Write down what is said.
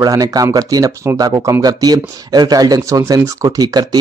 बढ़ाने का काम करती है, नपुंसकता को कम करती है, इरेक्टाइल डिसफंक्शन को ठीक करती है।